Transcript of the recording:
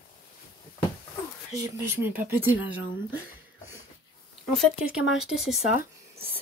Oh, je m'ai pas pété la jambe. En fait, qu'est-ce qu'elle m'a acheté, c'est ça.